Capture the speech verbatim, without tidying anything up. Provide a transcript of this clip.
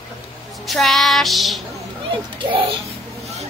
Trash.